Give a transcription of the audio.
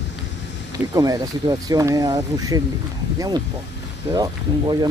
Qui com'è la situazione a Ruscellina? Vediamo un po', però non voglio